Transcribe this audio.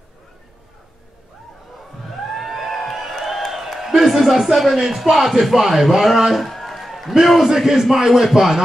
This is a 7-inch 45, all right? Music is my weapon.